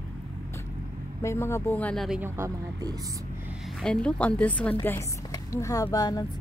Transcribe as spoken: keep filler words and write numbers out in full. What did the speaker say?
May mga bunga na rin yung kamatis. And look on this one, guys. Ang haba ng